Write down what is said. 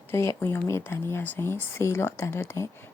သူရဲ့ unyomi အသံလေးရဆိုရင် C လို့အသံထွက်တယ်။